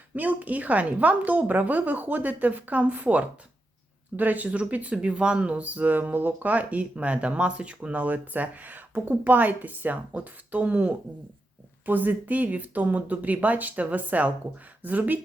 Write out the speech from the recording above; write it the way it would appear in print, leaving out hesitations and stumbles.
Milk і honey. Вам добре, ви виходите в комфорт. До речі, зробіть собі ванну з молока і меда, масочку на лице. Покупайтеся от в тому позитиві, в тому добрі, бачите, веселку. Зробіть.